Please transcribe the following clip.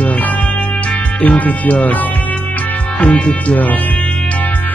Enthusiast, enthusiast.